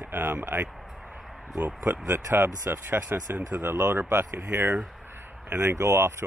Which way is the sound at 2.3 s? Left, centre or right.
Right.